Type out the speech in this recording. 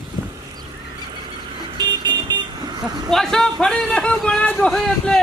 ઓછો ફરી રહ્યો ભણા જોઈ એટલે.